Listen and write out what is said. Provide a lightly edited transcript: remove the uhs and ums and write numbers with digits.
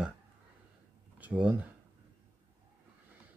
Chuan.